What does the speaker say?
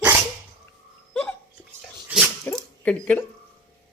കടിക്കട.